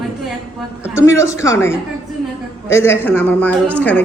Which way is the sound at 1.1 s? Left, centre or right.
Centre.